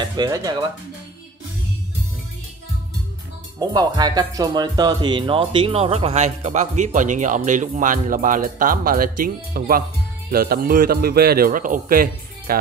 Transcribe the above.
Về hết nha các bác. 4312 Castrol Monitor thì nó tiếng nó rất là hay, các bác ghép vào những dòng âm ly Luxman như là 308, 309 vân vân, L80, 80V đều rất là ok. Cả.